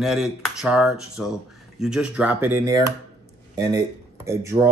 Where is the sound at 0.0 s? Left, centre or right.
Centre.